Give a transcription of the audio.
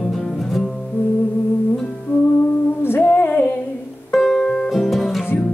Music.